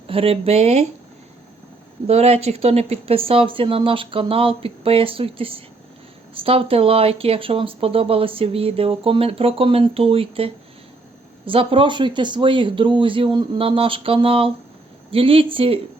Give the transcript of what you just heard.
Гриби. До речі, хто не підписався на наш канал, підписуйтесь, ставте лайки, якщо вам сподобалося відео, прокоментуйте, запрошуйте своїх друзів на наш канал, діліться.